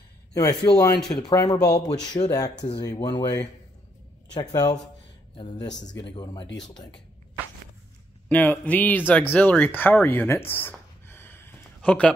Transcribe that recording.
Anyway, fuel line to the primer bulb, which should act as a one-way check valve, and then this is going to go to my diesel tank. Now, these auxiliary power units hook up.